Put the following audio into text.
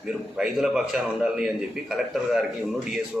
మీరు రైతుల పక్షాన ఉండాలని అని చెప్పి కలెక్టర్ గారికి డిఎస్ఓ.